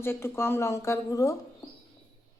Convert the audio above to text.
একটু কম লঙ্কার গুঁড়ো।